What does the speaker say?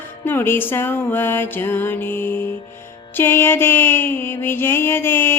ನುಡಿಸವ್ವ ಜಾಣೆ. ಜಯ ದೇವಿ ಜಯ.